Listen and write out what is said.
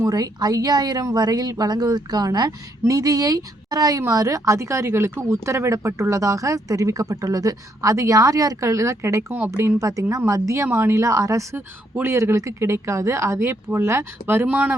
முறை 5000 வரையில் வழங்குவதற்கான நிதியை ஆராயுமாறு அதிகாரிகளுக்கு உத்தரவிடப்பட்டுள்ளதாக தெரிவிக்கப்பட்டுள்ளது. அது யார் யாருக்கெல்லாம் கிடைக்கும் அப்படின்னு பார்த்தீங்கன்னா, மத்திய மாநில அரசு ஊழியர்களுக்கு கிடைக்காது. அதே போல் வருமான.